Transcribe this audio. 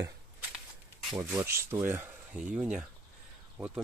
Вот 26 июня. Вот.